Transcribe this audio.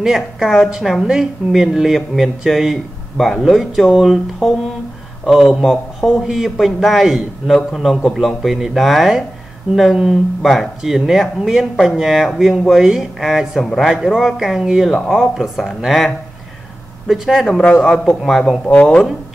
អ្នកកើតឆ្នាំនេះមានលាភមានជ័យ បាទ លុយចូលធំមកហូរហៀពេញដៃនៅក្នុងកំឡុងពេលនេះដែរ និងបាទជាអ្នកមានបញ្ញាវាងវៃ អាចសម្រេចរាល់ការងារល្អប្រសើរណាស់។ ដូច្នេះតម្រូវឲ្យពុកម៉ែបងប្អូន